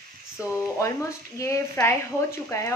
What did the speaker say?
So almost ये fry हो चुका है।